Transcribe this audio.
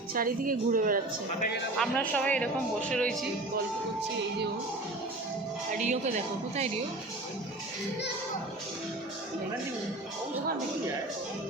চারিদিকে ঘুরে বেড়াচ্ছে। আমরা সবাই এরকম বসে রয়েছি, গল্প করছি। এই যে ও, আর রিওকে দেখো, কোথায় রিও? ওখান থেকে।